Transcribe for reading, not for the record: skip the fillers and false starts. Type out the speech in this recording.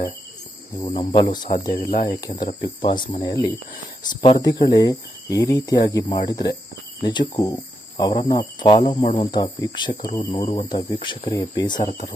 ನೀವು ನಂಬಲು ಸಾಧ್ಯವಿಲ್ಲ. ಏಕೆಂದರೆ ಬಿಗ್ ಬಾಸ್ ಮನೆಯಲ್ಲಿ ಸ್ಪರ್ಧಿಗಳೇ ಈ ರೀತಿಯಾಗಿ ಮಾಡಿದರೆ ನಿಜಕ್ಕೂ ಅವರನ್ನು ಫಾಲೋ ಮಾಡುವಂಥ ವೀಕ್ಷಕರು, ನೋಡುವಂಥ ವೀಕ್ಷಕರಿಗೆ ಬೇಸರ.